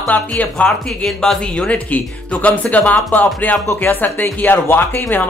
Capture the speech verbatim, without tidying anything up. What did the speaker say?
आती है भारतीय गेंदबाजी यूनिट की तो कम से कम आप अपने आप को कह सकते हैं कि यार वाकई में हम।